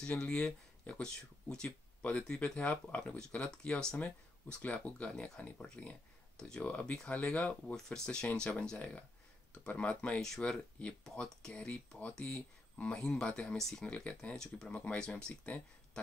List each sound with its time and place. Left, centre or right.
0.0 s speech: centre
13.9 s speech: centre
14.7 s speech: centre